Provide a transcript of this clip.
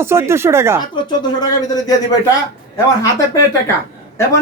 1400 টাকা। মাত্র 1400 টাকার ভিতরে দিয়ে দিব এটা, এবং হাতে পেয়ে টাকা। এবং।